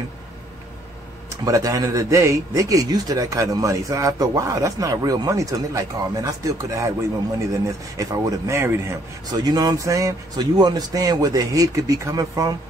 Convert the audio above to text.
But at the end of the day, they get used to that kind of money. So after a while, that's not real money to them. They're like, oh man, I still could have had way more money than this if I would have married him. So you know what I'm saying? So you understand where the hate could be coming from.